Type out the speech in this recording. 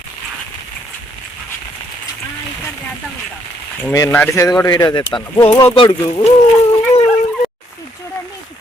ఇక్కడ చేద్దాం ఇంకా. మీరు నడిచేది కూడా వీడియో తీస్తాను. ఓ ఓ కొడుకు. ఇది చూడండి.